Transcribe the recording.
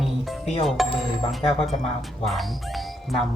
มีเปรี้ยวเลย บางเจ้าก็จะมาหวาน นำ